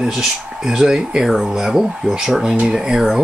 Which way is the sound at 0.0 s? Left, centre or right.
Centre.